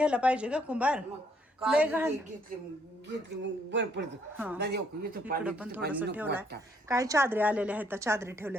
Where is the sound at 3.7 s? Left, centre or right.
Right.